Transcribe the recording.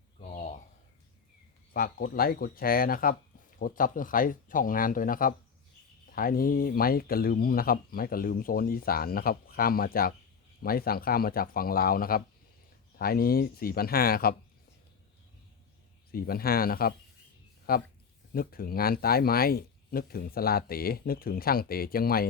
ก็ ฝากกดไลค์กดแชร์นะครับ กด Subscribe ช่องงานตวยนะครับ ท้ายนี้ไม้กะลึมนะครับ ไม้กะลึมโซนอีสานนะครับ ข้ามมาจาก ไม้สั่งข้ามมาจากฝั่งลาวนะครับ ท้ายนี้ 4,500 ครับ 4,500 นะครับ ครับ นึกถึงงานต๊ายไม้ นึกถึงสล่าเต๋ นึกถึงช่างเต๋เจียงใหม่